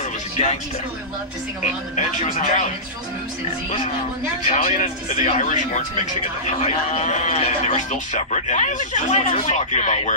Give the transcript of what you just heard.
Was a gangster. And she was Italian. Listen, Italian and the Irish weren't mixing at the time. And they were still separate. And this is just what you're talking about, where.